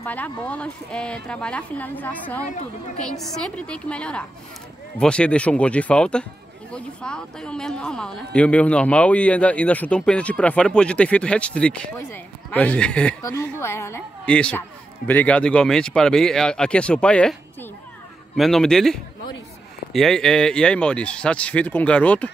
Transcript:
Trabalhar a bola, trabalhar a finalização, tudo, porque a gente sempre tem que melhorar. Você deixou um gol de falta? Um gol de falta e o mesmo normal, né? E o mesmo normal, e ainda chutou um pênalti pra fora, podia ter feito hat-trick. Pois é. Mas todo mundo erra, né? Isso. Obrigado. Obrigado igualmente, parabéns. Aqui é seu pai, é? Sim. Como é o nome dele? Maurício. E aí, Maurício, satisfeito com o garoto?